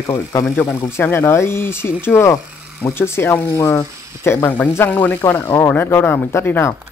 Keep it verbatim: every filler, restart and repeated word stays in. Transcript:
Comment cho bạn cùng xem nha. Đấy, xịn chưa? Một chiếc xe ong chạy bằng bánh răng luôn đấy các bạn ạ. Oh, let's go nào, mình tắt đi nào.